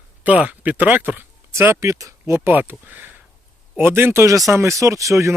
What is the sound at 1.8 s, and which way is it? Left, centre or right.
Speech, right.